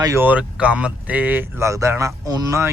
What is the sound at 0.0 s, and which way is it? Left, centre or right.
Speech, centre.